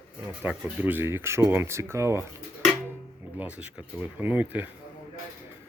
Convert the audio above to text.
Отак от, друзі, якщо вам цікаво, будь ласка, телефонуйте.